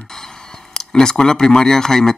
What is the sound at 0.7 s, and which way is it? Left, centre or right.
Speech, centre.